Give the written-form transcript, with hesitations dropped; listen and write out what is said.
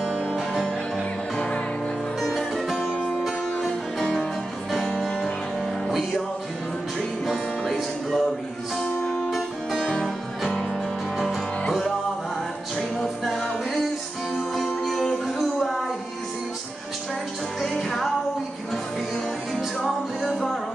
We all can dream of blazing glories, but all I dream of now is you and your blue eyes. It's strange to think how we can feel we don't live our own.